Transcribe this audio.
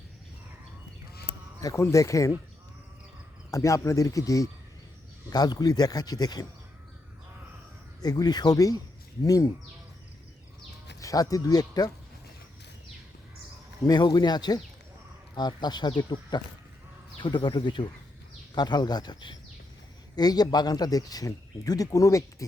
এখন দেখেন, আমি আপনাদেরকে যেই গাছগুলি দেখাচ্ছি, দেখেন এগুলি সবই নিম, সাথে দুই একটা মেহগনি আছে, আর তার সাথে টুকটাক ছোটোখাটো কিছু কাঁঠাল গাছ আছে। এই যে বাগানটা দেখছেন, যদি কোনো ব্যক্তি